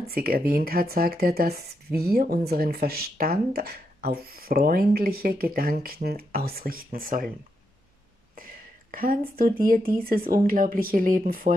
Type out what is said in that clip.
Erwähnt hat, sagt er, dass wir unseren Verstand auf freundliche Gedanken ausrichten sollen. Kannst du dir dieses unglaubliche Leben vorstellen?